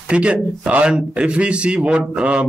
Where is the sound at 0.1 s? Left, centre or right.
Centre.